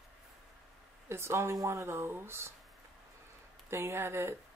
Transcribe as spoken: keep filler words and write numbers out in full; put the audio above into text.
It's only one of those. Then you have that.